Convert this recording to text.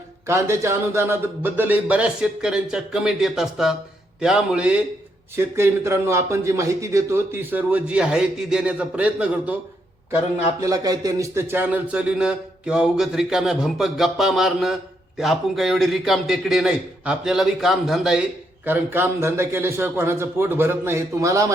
कांद्याच्या अनुदानाबद्दलही बऱ्याच शेतकऱ्यांच्या कमेंट येत असतात. त्यामुळे शेतकरी मित्रांनो, आपण जी माहिती देतो ती सर्व जी आहे ती देण्याचा प्रयत्न करतो. कारण आपल्याला काय ते नुसतं चॅनल चालविणं किंवा उगत रिकाम्या भंपक गप्पा मारणं, ते आपण काय एवढे रिकाम टेकडे नाही. आपल्याला बी काम धंदा आहे, कारण काम धंदा केल्याशिवाय कोणाचं पोट भरत नाही, तुम्हाला.